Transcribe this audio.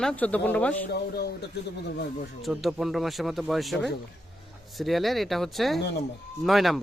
না 14-15 মাস? ওটা 14-15 মাস বয়স হবে। 14-15 মাসের মতো বয়স হবে। সিরিয়ালের এটা হচ্ছে 9 নম্বর। 9 নাম্বার।